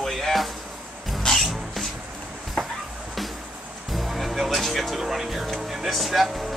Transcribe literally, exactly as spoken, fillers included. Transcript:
Way aft, and then they'll let you get to the running gear. In this step,